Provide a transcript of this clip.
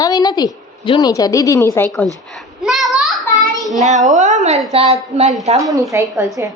નવી નથી, જૂની છે, દીદીની સાયકલ છે. ના હો, મારી ધામુની સાયકલ છે.